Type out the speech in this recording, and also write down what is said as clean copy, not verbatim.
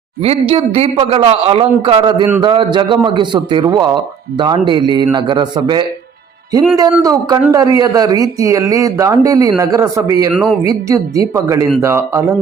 ವಿದ್ಯುತ್ ದೀಪಗಳ ಅಲಂಕಾರದಿಂದ ಜಗಮಗಿಸುತ್ತಿರುವ ದಾಂಡೇಲಿ ನಗರಸಭೆ. ಹಿಂದೆಂದೂ ಕಂಡರಿಯದ ರೀತಿಯಲ್ಲಿ ದಾಂಡೇಲಿ ನಗರಸಭೆಯನ್ನು ವಿದ್ಯುತ್ ದೀಪಗಳಿಂದ.